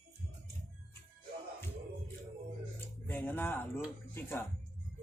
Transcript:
বেঙেনা আলুৰ পিটিকা।